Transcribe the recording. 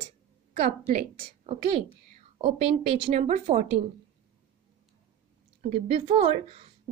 Couplet. Okay, open page number 14. Okay, before